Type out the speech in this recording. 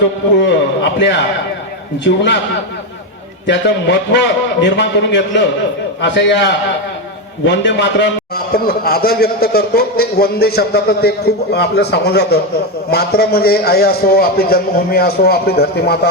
आपल्या जीवनात त्याचं महत्व निर्माण करून घेतलं, अशा या वंदे मातरम. आपण आदर व्यक्त करतो ते वंदे शब्दात ते खूप आपल्याला सांगून जातं. मात्र म्हणजे आई असो, आपली जन्मभूमी असो, आपली धरती माता.